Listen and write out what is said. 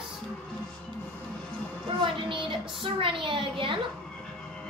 We're going to need Serenia again.